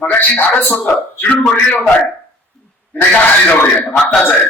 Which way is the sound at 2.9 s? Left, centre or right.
Left.